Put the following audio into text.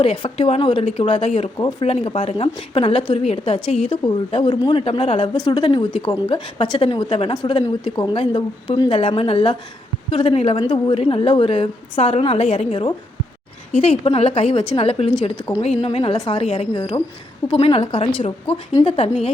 ஒரு எஃபெக்டிவான ஒரு லிக்விடாக தான் இருக்கும். ஃபுல்லாக நீங்கள் பாருங்கள். இப்போ நல்லா துருவி எடுத்தாச்சு. இது கூட ஒரு 3 டம்ளர் அளவு சுடு தண்ணி ஊற்றிக்கோங்க. பச்சை தண்ணி ஊற்ற வேணாம், சுடு தண்ணி ஊற்றிக்கோங்க. இந்த உப்பு இந்த லெமன் நல்லா சுடு தண்ணியில் வந்து ஊறி நல்ல ஒரு சாரெல்லாம் நல்லா இறங்கிரும். இதை இப்போ நல்லா கை வச்சு நல்லா பிழிஞ்சு எடுத்துக்கோங்க. இன்னுமே நல்லா சாறு இறங்கி வரும். உப்புமே நல்லா கரைஞ்சிருக்கும். இந்த தண்ணியை